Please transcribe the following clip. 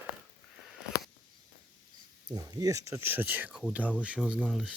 No, jeszcze trzeciego udało się znaleźć.